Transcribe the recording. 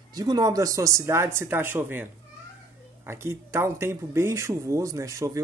Diga o nome da sua cidade se está chovendo. Aqui tá um tempo bem chuvoso, né? Choveu.